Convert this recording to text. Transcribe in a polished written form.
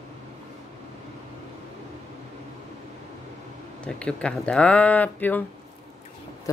Tá aqui o cardápio.